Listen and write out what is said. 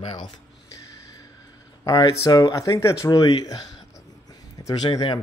Mouth. All right, so I think that's really, if there's anything I'm